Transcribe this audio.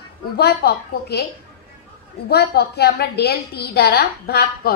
উভয় পক্ষে আমরা ডেল টি দ্বারা ভাগ করব।